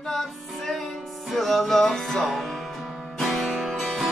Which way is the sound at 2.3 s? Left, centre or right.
Centre.